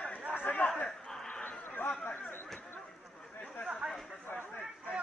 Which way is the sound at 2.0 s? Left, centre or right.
Left.